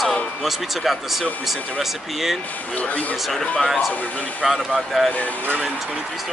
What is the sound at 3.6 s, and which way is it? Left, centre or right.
Speech, centre.